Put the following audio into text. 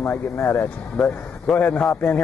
Might get mad at you, but go ahead and hop in here.